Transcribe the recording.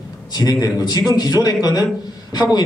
진행되는 거예요. 지금 기존의 거는 하고